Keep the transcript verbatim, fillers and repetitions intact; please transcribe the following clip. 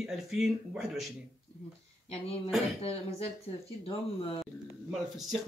ألفين وواحد وعشرين. يعني ما زالت ما زالت في يدهم. في الاستقبال.